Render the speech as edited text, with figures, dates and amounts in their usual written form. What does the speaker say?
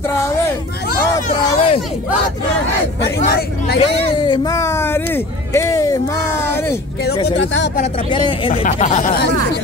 Otra vez, otra vez. Otra vez. Mari, Mari, Mari. Quedó contratada para trapear el.